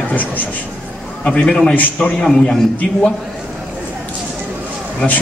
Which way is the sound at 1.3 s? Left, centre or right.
Centre.